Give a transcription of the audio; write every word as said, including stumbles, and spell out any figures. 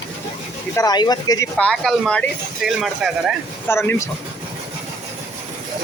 ಈ ಥರ ಐವತ್ತು ಕೆ ಜಿ ಪ್ಯಾಕಲ್ಲಿ ಮಾಡಿ ಸೇಲ್ ಮಾಡ್ತಾ ಇದ್ದಾರೆ ಸರ್. ಒಂದು ನಿಮಿಷ.